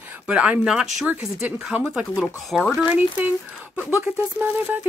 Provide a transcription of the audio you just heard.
But I'm not sure because it didn't come with like a little card or anything. But look at this motherfucking